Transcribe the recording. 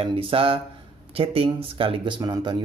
Bisa chatting sekaligus menonton.